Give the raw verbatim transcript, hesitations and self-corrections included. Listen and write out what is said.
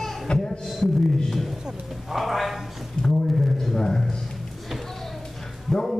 Catch the vision. All right. Go evangelize. Don't